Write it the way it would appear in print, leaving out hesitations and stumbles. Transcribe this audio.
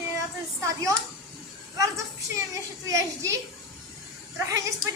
Na ten stadion. Bardzo przyjemnie się tu jeździ. Trochę nie spodziewałem.